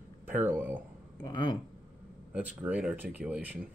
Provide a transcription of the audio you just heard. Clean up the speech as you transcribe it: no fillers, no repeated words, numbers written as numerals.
Parallel. Wow. That's great articulation.